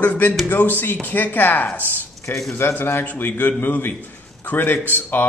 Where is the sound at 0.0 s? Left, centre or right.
Left.